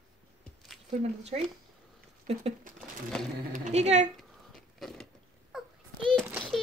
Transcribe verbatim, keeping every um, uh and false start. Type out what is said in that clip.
Put him under the tree. Here you go.